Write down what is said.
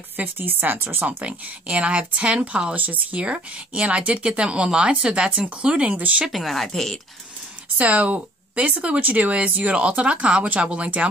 50 cents or something. And I have 10 polishes here, and I did get them online, so that's including the shipping that I paid. So basically what you do is you go to Ulta.com, which I will link down